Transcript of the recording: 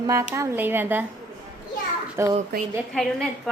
માં કામ લઈ હતા તો કંઈ દેખાડ્યું ને.